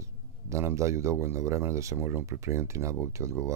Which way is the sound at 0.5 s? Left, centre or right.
Right.